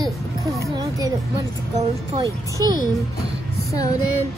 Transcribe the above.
Because I didn't want to go for a team. So then.